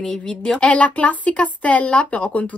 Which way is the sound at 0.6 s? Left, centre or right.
Left.